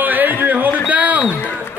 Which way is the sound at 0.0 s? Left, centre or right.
Right.